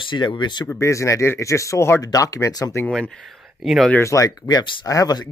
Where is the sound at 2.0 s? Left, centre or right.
Left.